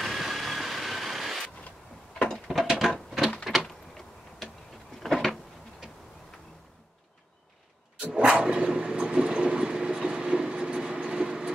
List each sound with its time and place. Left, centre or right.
0.0 s vehicle: centre
2.1 s mechanisms: centre
2.4 s mechanisms: centre
2.8 s a sound: centre
3.6 s a sound: centre
5.0 s cupboard open or close: centre
8.1 s vehicle: centre